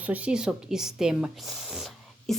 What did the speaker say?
Сосісок із тим. Із